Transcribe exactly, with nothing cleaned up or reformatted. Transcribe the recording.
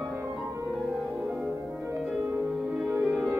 (no speech)